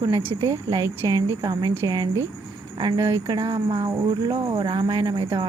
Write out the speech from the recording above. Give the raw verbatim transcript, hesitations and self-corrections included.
నచ్చితే లైక్ చేయండి, కామెంట్ చేయండి. అండ్ ఇక్కడ మా ఊర్లో రామాయణం అయితే.